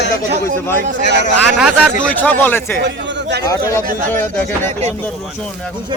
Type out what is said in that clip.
কত কইছে ভাই? 8200 বলেছে। 8200। দেখেন এত সুন্দর রসুন এখন।